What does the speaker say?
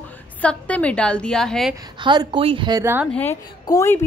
सकते में डाल दिया है। हर कोई हैरान है, कोई भी।